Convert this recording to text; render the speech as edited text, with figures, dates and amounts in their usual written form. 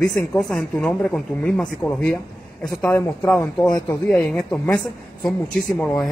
Dicen cosas en tu nombre con tu misma psicología. Eso está demostrado en todos estos días y en estos meses. Son muchísimos los ejemplos.